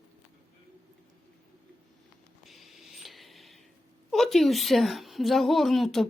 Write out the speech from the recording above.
От і все. Загорнуто.